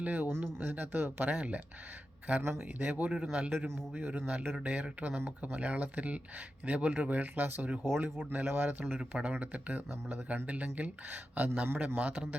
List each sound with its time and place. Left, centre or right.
0.0 s speech: right
0.3 s speech: right
2.4 s speech: right
7.9 s speech: right
8.2 s speech: right
9.0 s speech: centre
11.7 s speech: right
11.9 s speech: right